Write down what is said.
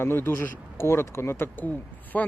Ну і дуже ж коротко на таку.